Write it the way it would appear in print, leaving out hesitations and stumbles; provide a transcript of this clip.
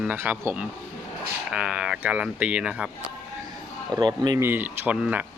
นะครับผม การันตีนะครับ รถไม่มีชนหนัก